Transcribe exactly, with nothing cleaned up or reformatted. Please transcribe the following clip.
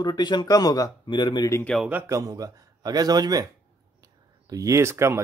Rotation कम होगा, mirror में reading क्या होगा, कम होगा। आ गया समझ में? तो ये इसका।